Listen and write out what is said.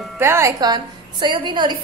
Bell icon so you'll be notified.